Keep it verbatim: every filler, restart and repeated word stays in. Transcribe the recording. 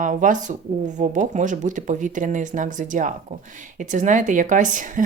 У вас у в обох може бути повітряний знак зодіаку. І це, знаєте, якась.